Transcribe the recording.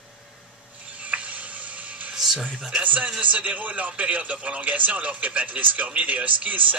Sorry about La scène se déroule en période de prolongation alors que Patrice Cormier des Huskies.